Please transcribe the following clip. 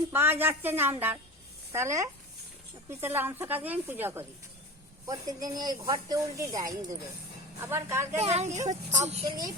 পাওয়া যাচ্ছে না আমরা, তাহলে পিতলে আমশাকা দিয়ে আমি পূজা করি। প্রত্যেক দিন এই ঘরকে উল্টে দেয় ইঁদুরে। আবার কালকে দেখি সব কেলেই।